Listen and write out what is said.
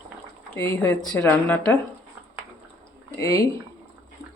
এই হয়েছে রান্নাটা। এই।